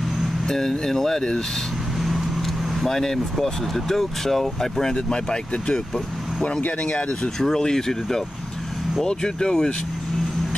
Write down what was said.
In letters. My name, of course, is the Duke, so I branded my bike the Duke. But what I'm getting at is it's real easy to do. All you do is